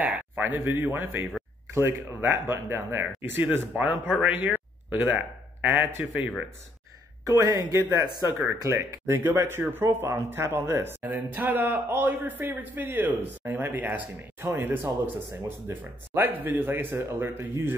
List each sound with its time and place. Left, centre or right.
0.0 s a man's voice: right
7.2 s speech: right
8.5 s speech: right